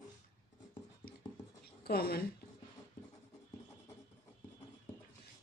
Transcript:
Common.